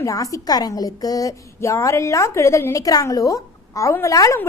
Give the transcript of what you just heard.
ராசிக்காரங்களுக்கு யாரெல்லாம் கெடுதல் நினைக்கிறாங்களோ அவங்களால.